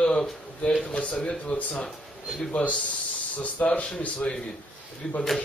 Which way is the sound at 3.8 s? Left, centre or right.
Left.